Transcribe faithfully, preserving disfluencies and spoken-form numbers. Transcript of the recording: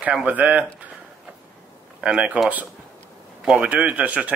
Camera there. And then of course, what we do is just